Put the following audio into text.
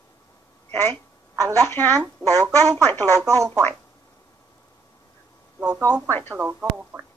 Okay, and left hand, lower gong point to lower gong point. Lower gong point to lower gong point.